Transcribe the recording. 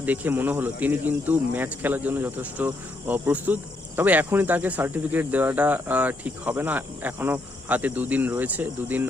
দেখে মনে হলো তিনি কিন্তু ম্যাচ খেলার জন্য যথেষ্ট প্রস্তুত। তবে এখনই তাকে সার্টিফিকেট দেওয়াটা ঠিক হবে না, এখনও হাতে দুদিন রয়েছে, দুদিন।